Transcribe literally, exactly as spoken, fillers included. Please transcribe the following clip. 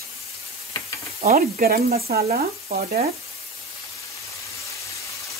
और गरम मसाला पाउडर।